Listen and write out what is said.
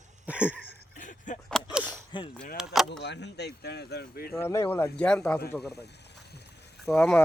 જણાવતા બહુ આનંદ થાય, ત્રણે ત્રણ પીડા. નહીં, ઓલા જ્ઞાન તો હાથ ઊંચો કરતા. તો આમાં.